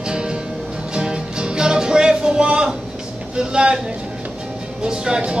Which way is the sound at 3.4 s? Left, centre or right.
Centre.